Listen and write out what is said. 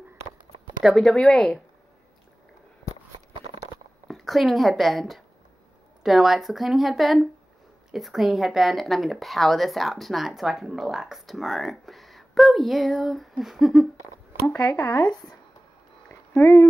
WWE. Cleaning headband. Don't know why it's a cleaning headband. It's a cleaning headband, and I'm going to power this out tonight so I can relax tomorrow. Boo you. Okay, guys.